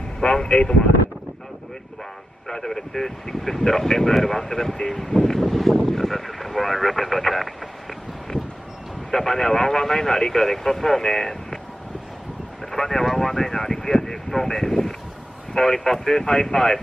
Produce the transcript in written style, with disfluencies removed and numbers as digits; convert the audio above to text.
18 miles, southwest bound, flight level 260, Embraer 170. Tata 641, reporting for traffic. Japan Air 119, reclear direct Tome. Japan Air 119, reclear direct Tome. All Nippon 255.